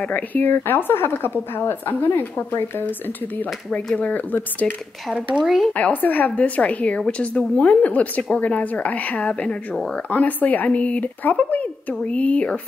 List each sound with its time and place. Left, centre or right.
0.0 s speech: left
3.3 s speech: centre
5.4 s speech: centre
5.7 s a woman's voice: left